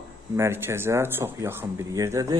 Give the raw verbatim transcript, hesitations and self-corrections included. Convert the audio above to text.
Mərkəzə çox yaxın bir yerdədir.